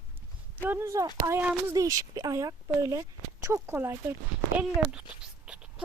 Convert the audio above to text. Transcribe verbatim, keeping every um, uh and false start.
Gördüğünüz gibi ayağımız değişik bir ayak böyle. Çok kolay böyle elle tutup tutup.